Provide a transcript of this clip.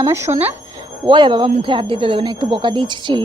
আমার সোনা, ওরে বাবা মুখে হাত দিতে দেবে না, একটু বকা দিয়েছি।